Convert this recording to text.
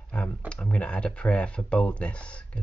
I'm going to add a prayer for boldness.